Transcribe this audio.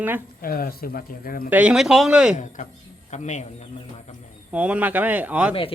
นะ เออซื้อมาเตียง แต่ยังไม่ท้องเลย เออกับแม่มันนะมันมากับแม่ อ๋อ มันมากับแม่ อ๋อ แม่